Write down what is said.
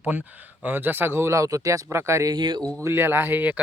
आपण जसा गहू लावतो त्याच प्रकारे हे उगलेला आहे एका.